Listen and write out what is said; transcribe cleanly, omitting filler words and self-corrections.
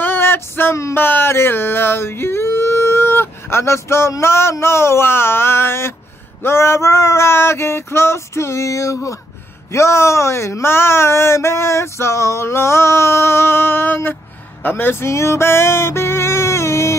Let somebody love you. I just don't know why. Wherever I get close to you, you're in my bed so long. I'm missing you, baby.